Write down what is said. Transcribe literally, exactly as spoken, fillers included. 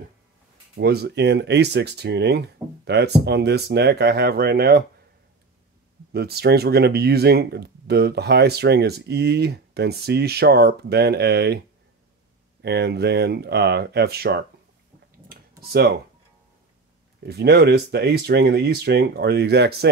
Was in A six tuning. That's on this neck I have right now. The strings we're gonna be using, the high string is E, then C sharp, then A, and then, uh, F sharp. So if you notice, the A string and the E string are the exact same.